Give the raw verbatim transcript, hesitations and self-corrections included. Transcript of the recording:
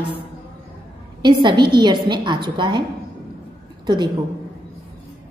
इन सभी ईयर्स में आ चुका है। तो देखो।